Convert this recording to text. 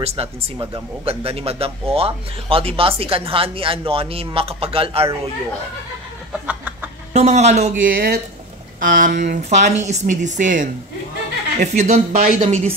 Natin si Madam O. Ganda ni Madam O. O, di ba? Si Kanhan ni ano, ni Macapagal Arroyo. Ano mga kalugit? Funny is medicine. If you don't buy the medicine,